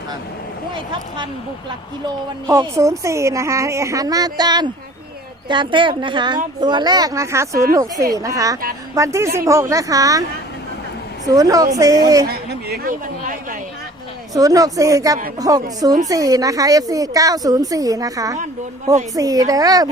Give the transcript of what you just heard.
ห้วยทับทันบุกหลักกิโลวันนี้ 604นะคะหันมาอาจารย์เทพนะคะ ตัวแรกนะคะ 064 นะคะ วันที่ 16 นะคะ 064 064 กับ 604 นะคะ FC 904 นะคะ 64 เด้อ